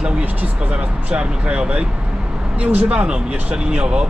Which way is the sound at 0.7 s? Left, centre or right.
Right.